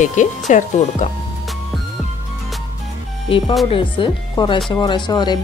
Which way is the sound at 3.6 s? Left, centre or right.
Left.